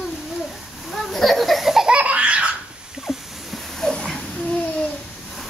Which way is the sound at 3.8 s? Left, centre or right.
Centre.